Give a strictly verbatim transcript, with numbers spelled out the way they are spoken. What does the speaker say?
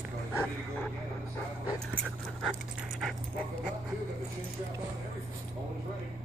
Ready to go again on the sideline. Buckled up, too, got the chin strap on and everything. Always ready.